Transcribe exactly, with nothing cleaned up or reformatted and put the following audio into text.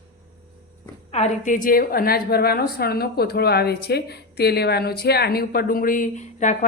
આ રીતે જે અનાજ ભરવાનો શણનો કોથળો આવે છે તે લેવાનો છે. આની ઉપર ડુંગળી રાખવા.